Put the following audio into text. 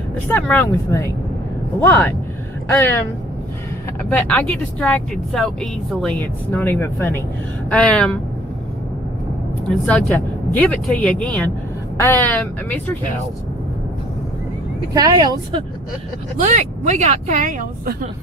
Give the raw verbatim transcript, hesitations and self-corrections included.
There's something wrong with me. What? Um, but I get distracted so easily, it's not even funny. Um, and so to give it to you again, um, Mister Hughes. Cows. Cows. Look, we got cows.